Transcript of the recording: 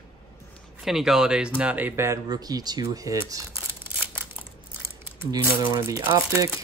Kenny Golladay is not a bad rookie to hit. Do another one of the Optic.